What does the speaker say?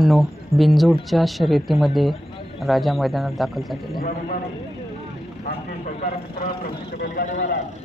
बिनजोडच्या शर्यतीमध्ये राजा मैदानात दाखल झालेला आहे. आमचे सहकार मित्र, प्रसिद्ध बैलगाडीवाला.